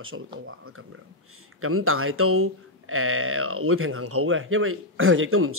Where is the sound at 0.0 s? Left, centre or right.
Right.